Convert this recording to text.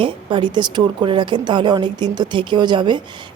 বাড়িতে স্টোর করে রাখেন তাহলে অনেক দিন তো থেকেও যাবে।